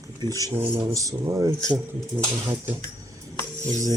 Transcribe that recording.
Копічно вона висувається, тут набагато.